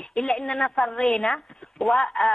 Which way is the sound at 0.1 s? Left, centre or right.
Centre.